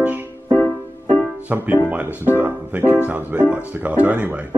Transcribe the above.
Some people might listen to that and think it sounds a bit like staccato anyway.